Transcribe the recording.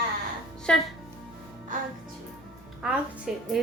Sir আঁকছি। আঁকছে।